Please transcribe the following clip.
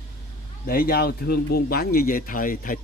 Để giao thương buôn bán như vậy thời.